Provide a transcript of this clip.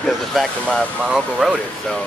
Because the fact that my uncle wrote it, so.